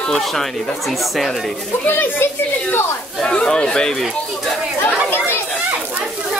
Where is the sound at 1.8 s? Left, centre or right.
Left.